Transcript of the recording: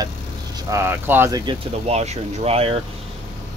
Closet, get to the washer and dryer.